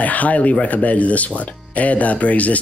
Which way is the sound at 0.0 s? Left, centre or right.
Left.